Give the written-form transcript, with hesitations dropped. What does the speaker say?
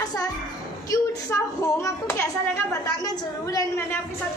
सा क्यूट सा होम आपको कैसा लगा बताना ज़रूर। एंड मैंने आपके साथ।